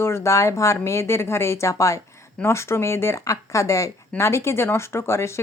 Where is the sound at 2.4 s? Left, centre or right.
Left.